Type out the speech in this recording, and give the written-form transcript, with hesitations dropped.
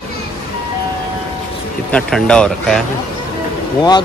कितना ठंडा हो रखा है वहाँ।